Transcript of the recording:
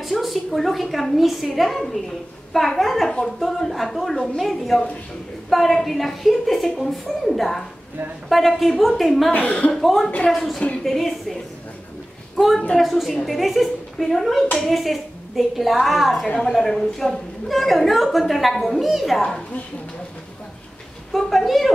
Acción psicológica miserable, pagada por a todos los medios, para que la gente se confunda, para que vote mal contra sus intereses, pero no intereses de clase, hagamos la revolución, no, no, no, contra la comida. Compañeros.